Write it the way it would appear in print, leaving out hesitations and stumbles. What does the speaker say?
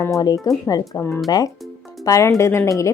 അസ്സലാമു അലൈക്കും, welcome back. പഴം ഉണ്ടെന്നുണ്ടെങ്കിൽ.